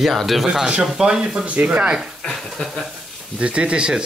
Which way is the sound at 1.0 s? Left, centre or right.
Centre.